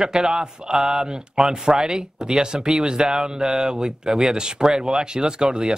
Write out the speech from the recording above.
Shook it off on Friday. The S&P was down. We had a spread. Well, actually, let's go to the